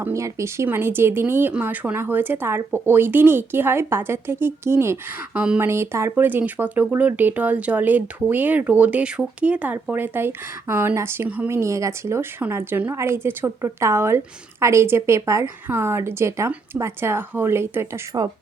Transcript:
আমি আর পিসি মানে যেদিনই সোনা হয়েছে তার ওই দিনই কী হয় বাজার থেকে কিনে মানে তারপরে জিনিসপত্রগুলো ডেটল জলে ধুয়ে রোদে শুকিয়ে তারপরে তাই নার্সিংহোমে নিয়ে গেছিলো সোনার জন্য। আর এই যে ছোট্ট টাওয়াল আর এই যে পেপার, আর যেটা বাচ্চা হলেই তো এটা সব।